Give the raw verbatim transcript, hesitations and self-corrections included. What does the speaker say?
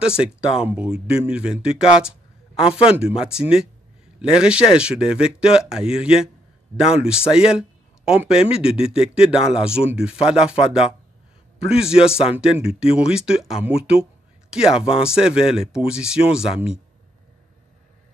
Septembre deux mille vingt-quatre, en fin de matinée, les recherches des vecteurs aériens dans le Sahel ont permis de détecter dans la zone de Fada Fada plusieurs centaines de terroristes à moto qui avançaient vers les positions amies.